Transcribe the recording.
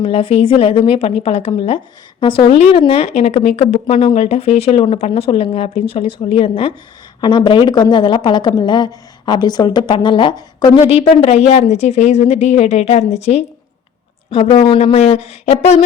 இல்லை, ஃபேஷியல் எதுவுமே பண்ணி பழக்கம் இல்லை. நான் சொல்லியிருந்தேன், எனக்கு மேக்கப் புக் பண்ணவங்கள்ட்ட ஃபேஷியல் ஒன்று பண்ண சொல்லுங்கள் அப்படின்னு சொல்லியிருந்தேன். ஆனால் ப்ரைடுக்கு வந்து அதெல்லாம் பழக்கம் இல்லை அப்படின்னு சொல்லிட்டு பண்ணலை. கொஞ்சம் டீப் அண்ட் ட்ரையாக இருந்துச்சு, ஃபேஸ் வந்து டீஹைட்ரேட்டாக இருந்துச்சு. அப்புறம் நம்ம எப்போதுமே.